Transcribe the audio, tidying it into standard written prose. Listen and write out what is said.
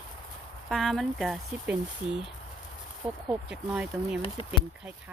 ป่ามันก็สิเป็นสีฮกๆ จักหน่อย ตรงนี้มันสิเป็นคล้ายๆ